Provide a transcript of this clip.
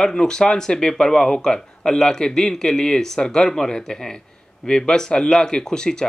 हर नुकसान से बेपरवाह होकर अल्लाह के दीन के लिए सरगर्म रहते हैं। वे बस अल्लाह की खुशी चाहते।